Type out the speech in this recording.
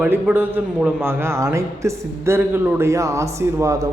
வழிபடுவதன் மூலமாக அனைத்து சித்தர்களுடைய ஆசீர்வாதம்.